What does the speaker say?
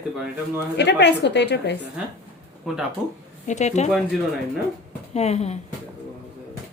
পারেন, এটা 9000। এটার price কত? এটার price? হ্যাঁ, কোনটা আপু? এটা। 2.09 না? হ্যাঁ। 13,000।